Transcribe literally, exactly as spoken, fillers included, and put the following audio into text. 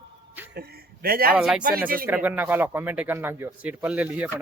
હાલો, like share ને subscribe કરી નાખો. હાલો, કોમેન્ટ કરી નાખજો. સીટ પલ્લેલી છે પણ.